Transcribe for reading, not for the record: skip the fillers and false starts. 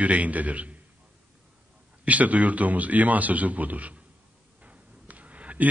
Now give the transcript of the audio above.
Yüreğindedir. İşte duyurduğumuz iman sözü budur.